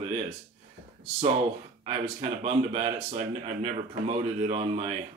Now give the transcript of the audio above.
It is. So I was kind of bummed about it, so I've never promoted it on my